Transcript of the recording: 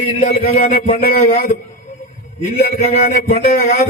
ఇల్లు అలకగానే పండగ కాదు, ఇల్లు అలకగానే పండగ కాదు.